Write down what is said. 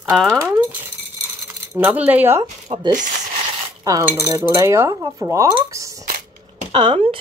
And another layer of this, and a little layer of rocks, and